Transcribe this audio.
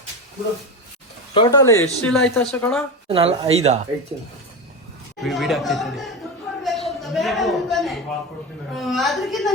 Total ಎಷ್ಟು ಚೀಲ ಆಯ್ತು ಅಷ್ಟೇ ಕಣ? ಐದಾ? ವಿಡಿಯೋ ಆಗ್ತೈತೆ. ಅದಕ್ಕಿಂತ.